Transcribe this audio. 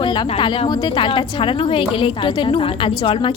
করলাম। তালের মধ্যে তালটা ছাড়ানো হয়ে গেলে একটু ওতে নুন আর জল মাখিয়ে।